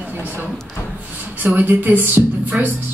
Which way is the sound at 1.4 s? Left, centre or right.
Right.